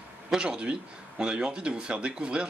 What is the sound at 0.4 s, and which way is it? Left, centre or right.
Speech, right.